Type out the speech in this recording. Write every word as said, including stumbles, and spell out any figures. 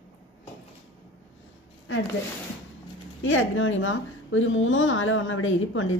അടുത്ത് ഈ അഗ്ലോണിമ ഒരു മൂന്നോ നാലോ എണ്ണം ഇവിടെ ഇരിപ്പുണ്ട്.